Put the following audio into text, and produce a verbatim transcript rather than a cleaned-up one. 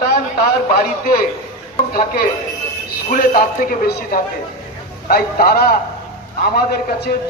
তার বাড়িতে থাকে, স্কুলে তার থেকে বেশি থাকে। তাই তারা আমাদের কাছে।